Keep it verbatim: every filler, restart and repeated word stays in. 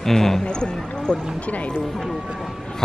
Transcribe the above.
อืม ให้คนคนที่ไหนดูไม่รู้ก็บอก